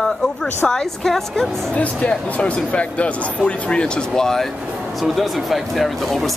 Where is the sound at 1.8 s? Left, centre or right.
Left; by 4.5 s centre.